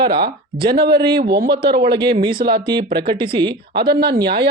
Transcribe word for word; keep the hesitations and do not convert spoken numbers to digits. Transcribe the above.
ಜನವರಿ ಒಂಬತ್ತರ ಒಳಗೆ ಮೀಸಲಾತಿ ಪ್ರಕಟಿಸಿ ಅದನ್ನ ನ್ಯಾಯ.